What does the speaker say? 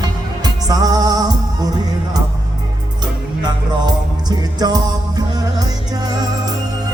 สาวบุรีรัมย์ คนนางรองชื่อจอมเคยเจอ